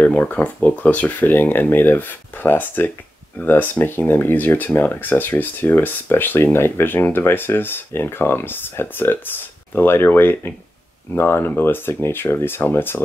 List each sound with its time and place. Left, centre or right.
0.0 s speech: left